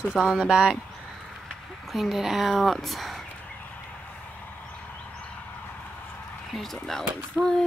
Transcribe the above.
Was all in the back. Cleaned it out. Here's what that looks like.